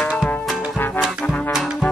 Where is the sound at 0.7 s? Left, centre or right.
Left.